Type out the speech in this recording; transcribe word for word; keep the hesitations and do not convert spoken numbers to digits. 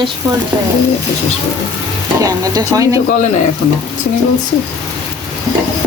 শেষ পর্যায়ে। শেষ পর্যায়ে। কেন এটা হয়নি? চিনি তো গলে না এখনো। চিনি গলছে।